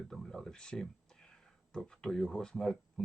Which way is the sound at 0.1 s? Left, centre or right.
Centre.